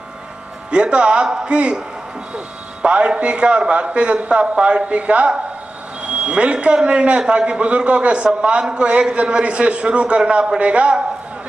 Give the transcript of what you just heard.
ये तो आपकी पार्टी का और भारतीय जनता पार्टी का मिलकर निर्णय था कि बुजुर्गों के सम्मान को 1 जनवरी से शुरू करना पड़ेगा।